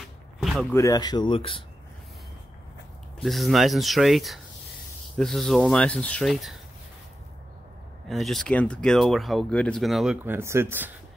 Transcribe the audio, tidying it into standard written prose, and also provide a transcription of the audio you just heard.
How good it actually looks. This is nice and straight. This is all nice and straight. And I just can't get over how good it's gonna look when it sits.